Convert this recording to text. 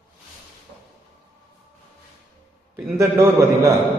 இந்த டோர் பார்த்தீங்களா,